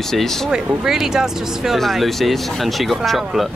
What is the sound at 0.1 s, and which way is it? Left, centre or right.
Speech, centre.